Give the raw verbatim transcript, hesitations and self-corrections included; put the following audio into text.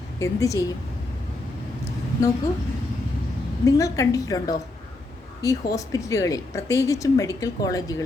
എന്ത് ചെയ്യും? നോക്കൂ, നിങ്ങൾ കണ്ടിട്ടുണ്ടോ ഈ ഹോസ്പിറ്റലുകളിൽ, പ്രത്യേകിച്ചും മെഡിക്കൽ കോളേജുകളിൽ?